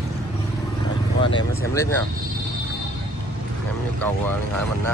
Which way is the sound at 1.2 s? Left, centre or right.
Centre.